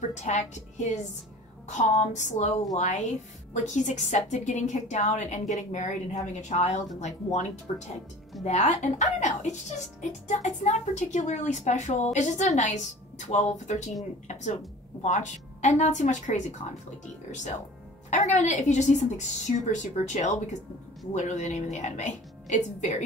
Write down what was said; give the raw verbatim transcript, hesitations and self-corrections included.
Protect his calm, slow life. Like, he's accepted getting kicked out and, and getting married and having a child and like wanting to protect that. And I don't know, it's just, it's, it's not particularly special. It's just a nice twelve, thirteen episode watch and not too much crazy conflict either. So I recommend it if you just need something super, super chill, because literally the name of the anime, it's very